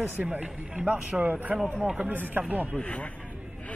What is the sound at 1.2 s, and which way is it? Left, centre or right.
A man's voice, right.